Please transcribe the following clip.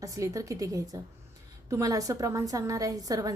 असली तर किती घ्यायचं. तुम्हाला असं प्रमाण सांगणार आहे सर्वांचं.